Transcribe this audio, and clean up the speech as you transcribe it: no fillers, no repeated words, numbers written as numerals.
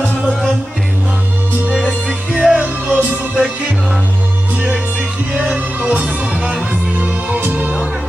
La cantina, exigiendo su tequila y exigiendo su canción.